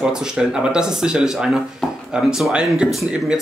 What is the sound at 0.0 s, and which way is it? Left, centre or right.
Speech, centre.